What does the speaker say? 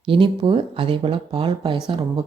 இனிப்பு அதே போல் பால் பாயசம் ரொம்ப.